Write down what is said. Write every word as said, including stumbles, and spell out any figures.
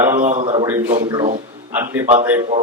నెలల తరబడి ఇంట్లో ఉండడం, అన్ని బంద్ అయిపోవడం.